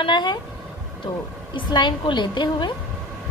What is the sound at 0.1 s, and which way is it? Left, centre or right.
Speech, left.